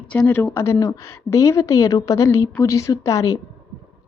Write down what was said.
ಜನರು ಅದನ್ನು ದೇವತೆಯ ರೂಪದಲ್ಲಿ ಪೂಜಿಸುತ್ತಾರೆ.